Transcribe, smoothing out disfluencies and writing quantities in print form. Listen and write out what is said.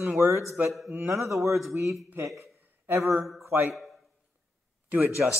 Words, but none of the words we pick ever quite do it justice.